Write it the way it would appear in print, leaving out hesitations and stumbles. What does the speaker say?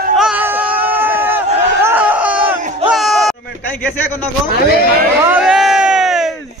काई गेसे कोना को?